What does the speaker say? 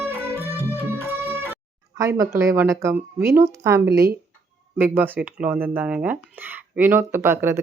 Hi மக்களே, வணக்கம். Vinod family big pass வீட்டுக்குள்ளே வந்திருந்தாங்கங்க. வினோத் பார்க்குறதுக்கு.